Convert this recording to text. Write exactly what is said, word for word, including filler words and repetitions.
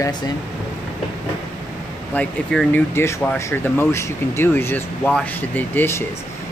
Like, if you're a new dishwasher, the most you can do is just wash the dishes.